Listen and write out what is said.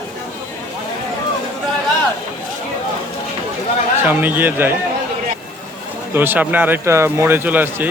সামনে গিয়ে যাই। তো সামনে আরেকটা মোড়ে চলে আসছি।